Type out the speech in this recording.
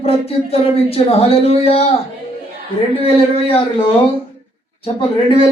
ప్రత్యుత్తరం ఇచ్చెను. హల్లెలూయా. 2026లో చెప్పాలి.